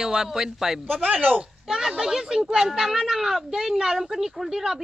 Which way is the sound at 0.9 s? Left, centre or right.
Right.